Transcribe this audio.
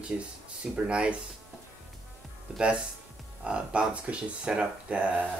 Which is super nice. The best bounce cushion setup that